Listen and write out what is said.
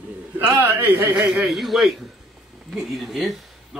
Hey, you wait. You can eat in here.